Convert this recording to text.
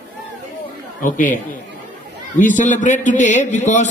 Okay. We celebrate today because